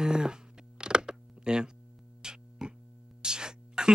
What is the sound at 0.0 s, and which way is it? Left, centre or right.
Music, centre.